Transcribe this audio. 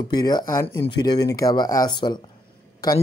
Superior and inferior vena cava as well.